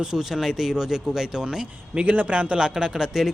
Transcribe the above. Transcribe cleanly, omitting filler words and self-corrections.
సూచనలు అయితే ఈరోజు ఎక్కువగా అయితే ఉన్నాయి. మిగిలిన ప్రాంతాలు అక్కడక్కడ తేలిక.